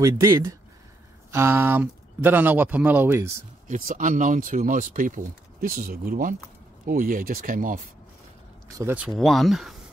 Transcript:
We did. They don't know what Pomello is. It's unknown to most people. This is a good one. Oh yeah, it just came off. So that's one.